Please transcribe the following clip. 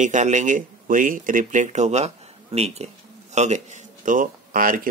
निकाल लेंगे, वही रिफ्लेक्ट होगा नीचे। ओके, तो आर के।